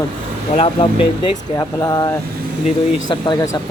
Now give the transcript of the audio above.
Wala palang Bendix, kaya pala hindi ito i-start talaga sa.